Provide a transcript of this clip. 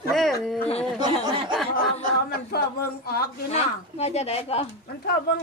เออ บ่ มันพอเบิ่งออกอยู่เนาะ ว่าจะได้ก็ มันพอเบิ่ง